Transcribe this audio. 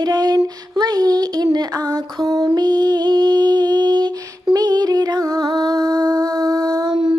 रैन वही इन आँखों में मेरे राम।